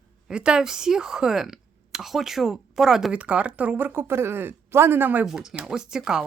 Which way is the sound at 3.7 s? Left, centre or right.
Right.